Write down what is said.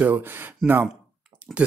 So now the